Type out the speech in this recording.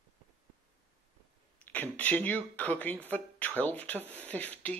Continue cooking for 12 to 15